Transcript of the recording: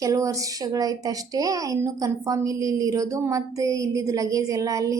ಕೆಲವು ವರ್ಷಗಳಾಯ್ತು ಅಷ್ಟೇ, ಇನ್ನೂ ಕನ್ಫರ್ಮ್ ಇಲ್ಲಿ ಇರೋದು. ಮತ್ತು ಇಲ್ಲಿದ್ದು ಲಗೇಜ್ ಎಲ್ಲ ಅಲ್ಲಿ.